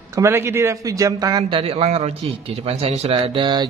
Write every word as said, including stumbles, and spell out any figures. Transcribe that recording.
Kembali lagi di review jam tangan dari Elang Roji. Di depan saya ini sudah ada.